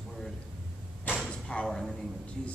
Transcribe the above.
Word and his power in the name of Jesus.